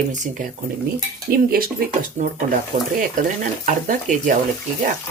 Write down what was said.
ಮೆಣಸಿನ್ಕಾಯಿ ಹಾಕ್ಕೊಂಡಿದ್ದೀನಿ. ನಿಮ್ಗೆ ಎಷ್ಟು ಬೇಕು ಅಷ್ಟು ನೋಡ್ಕೊಂಡು ಹಾಕ್ಕೊಂಡ್ರೆ, ಯಾಕಂದರೆ ನಾನು ಅರ್ಧ ಕೆಜಿ ಅವಲಕ್ಕಿಗೆ.